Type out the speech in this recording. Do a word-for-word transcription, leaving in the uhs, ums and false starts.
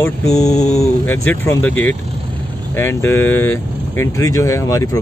To exit from the gate and entry जो है हमारी।